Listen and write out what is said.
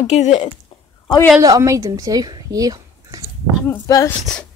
Give it. Oh yeah, look, I made them too. Yeah. I haven't burst.